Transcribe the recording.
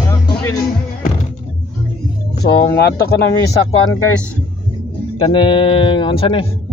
So mato ko na mi sa kuan guys. Kaning unsa ni?